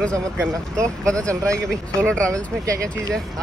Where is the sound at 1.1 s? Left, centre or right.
Centre.